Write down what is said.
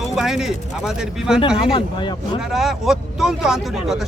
নৌবাহিনী, আমাদের বিমান বাহিনী, ওনারা অত্যন্ত আন্তরিকতার।